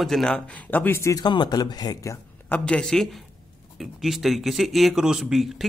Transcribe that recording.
अब इस चीज का मतलब है क्या? अब जैसे किस तरीके से ए क्रॉस बी, ठीक।